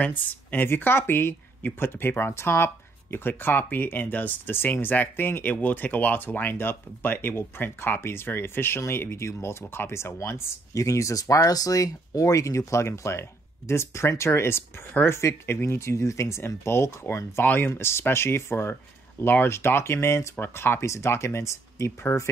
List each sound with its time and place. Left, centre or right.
0.0 s speech: left
10.7 s speech: left
17.4 s speech: left
17.6 s speech: left